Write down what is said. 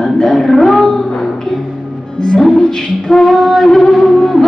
Дороге за мечтою.